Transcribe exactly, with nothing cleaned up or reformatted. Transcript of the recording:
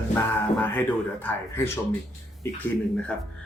มามาให้ดูเดี๋ยวถ่ายให้ชมอีกอีกทีหนึ่งนะครับ